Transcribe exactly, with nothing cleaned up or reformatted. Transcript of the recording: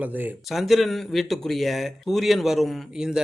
சந்திரன் வீட்டுக்குரிய சூரியன் வரும் இந்த.